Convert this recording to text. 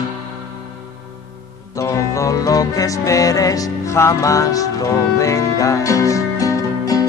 Todo lo que esperes jamás lo verás.